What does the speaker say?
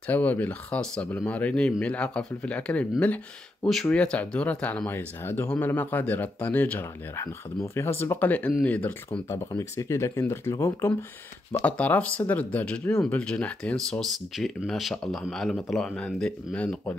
توابل خاصة بال mariné، ملعقة فلفل عكري، ملح، وشوية تاع الذرة تاع ال maïs. هادو هما المقادير. الطنجره اللي راح نخدموا فيها، سبق لي اني درت لكم طبق مكسيكي، لكن درت لكم باطراف صدر الدجاج. اليوم بالجناحتين، صوص تجي ما شاء الله مع المطلوع، ما عندي ما نقول.